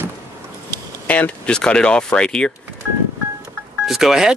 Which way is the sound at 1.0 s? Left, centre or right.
Centre.